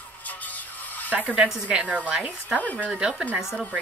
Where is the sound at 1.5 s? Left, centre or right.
Centre.